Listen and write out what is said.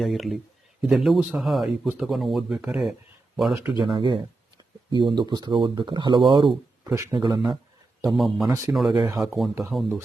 ಇರಲಿ, ಇದೆಲ್ಲವೂ ಸಹ ಈ ಪುಸ್ತಕವನ್ನು ಓದಬೇಕಾದ್ರೆ ಬಹಳಷ್ಟು ಜನಗೆ ಈ ಒಂದು ಪುಸ್ತಕ ಓದಬೇಕಾದ್ರೆ ಹಲವಾರು ಪ್ರಶ್ನೆಗಳನ್ನು ತಮ್ಮ ಮನಸ್ಸಿನೊಳಗೆ ಹಾಕುವಂತಹ ಒಂದು.